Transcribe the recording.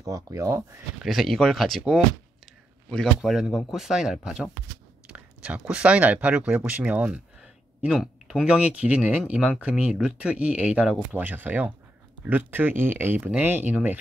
것 같고요. 그래서 이걸 가지고 우리가 구하려는 건 코사인 알파죠. 자, 코사인 알파를 구해보시면 이놈 동경의 길이는 이만큼이 루트 2a다라고 구하셔서요. 루트 2a분의 이놈의.